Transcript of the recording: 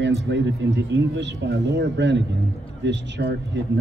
Translated into English by Laura Branigan, this chart hit